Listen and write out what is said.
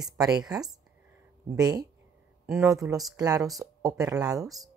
Disparejas. B. Nódulos claros o perlados.